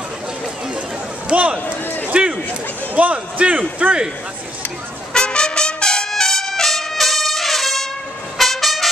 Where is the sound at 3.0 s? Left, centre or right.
Right.